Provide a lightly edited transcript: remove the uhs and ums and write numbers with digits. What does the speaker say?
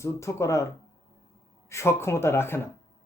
যুদ্ধ করার সক্ষমতা রাখে না।